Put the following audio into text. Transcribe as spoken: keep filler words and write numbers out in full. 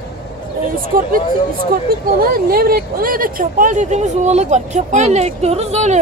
E, iskorpit, iskorpit balığı, levrek balığı ya da kefal dediğimiz bir balık var. Kefalle ekliyoruz, öyle.